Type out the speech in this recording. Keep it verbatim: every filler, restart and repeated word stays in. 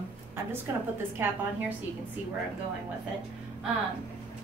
I'm just gonna put this cap on here so you can see where I'm going with it. Um,